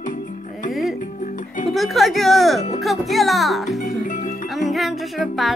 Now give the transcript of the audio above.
哎，我能看见，我看不见了。你看，这是把。